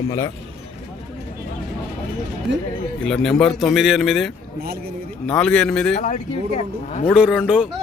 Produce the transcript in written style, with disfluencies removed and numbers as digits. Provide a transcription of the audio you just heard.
మళ్ళా ఇలా నెంబర్ 98 48 32.